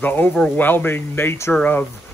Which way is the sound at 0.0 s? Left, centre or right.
Left.